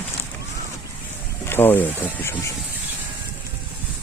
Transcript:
Tau ya, tau sham sham.